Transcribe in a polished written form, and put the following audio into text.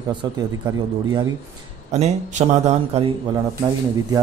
અસરથી અધિકારીઓ દોડી આવી અને સમાધાનકારી વલણ અપનાવીને વિદ્યાર્થી.